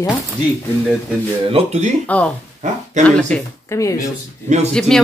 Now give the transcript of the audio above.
دي اللوتو دي. ها كام يا يوسف؟ كام يا يوسف؟ 160.